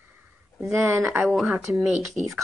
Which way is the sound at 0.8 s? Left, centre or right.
Right.